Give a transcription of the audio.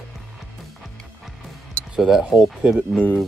So that whole pivot move